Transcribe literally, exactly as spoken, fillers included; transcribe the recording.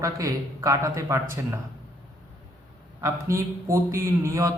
কাটাতে পারছেন না। আপনি প্রতিনিয়ত।